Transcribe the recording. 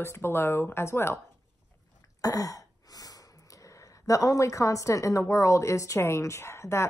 Below as well. The only constant in the world is change. That